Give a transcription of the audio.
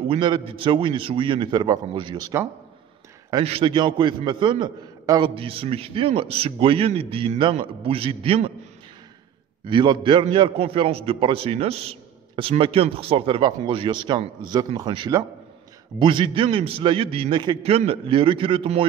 Win ara d-ittawin iswiyen i terbaɛt n la JSK. Annect-agi akk ay atmaten, a ɣ-d-yesmekti seg wayen i d-yenna Bouzidi di la dernière conférence de presse-ines, asmi akken texṣer terbaɛt n la JSK zdat n Xencla. Bouzidi imeslay-d, yenna-k akken les recrutements.